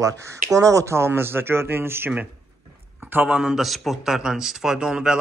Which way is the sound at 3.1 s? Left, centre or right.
Right.